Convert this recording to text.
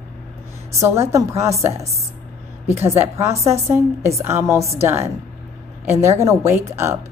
So let them process, because that processing is almost done. And they're going to wake up.